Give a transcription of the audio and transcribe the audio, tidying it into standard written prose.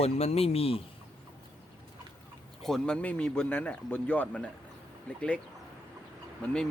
ลมันไม่มี ขนมันไม่มีบนนั้นอ่ะ บนยอดมันอ่ะ เล็กๆ มันไม่